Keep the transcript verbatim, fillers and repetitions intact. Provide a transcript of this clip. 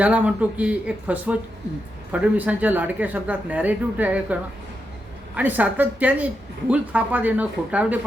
ज्याला म्हणतो की एक फसवत, फडणवीसांच्या लाडक्या शब्दात नॅरेटिव्ह तयार करणं आणि सातत्याने भूल थापा देणं, खोटारडेपणा.